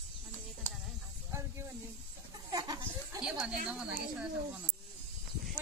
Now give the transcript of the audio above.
अरू के भन्ने? के भन्ने नभन कि छोरा।